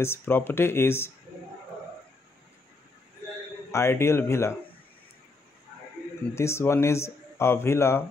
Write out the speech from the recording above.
This property is ideal villa. This one is a villa.